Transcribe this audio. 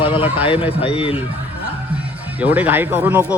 वाजायला टाइम आहे साहिल, एवढे घाई करू नको.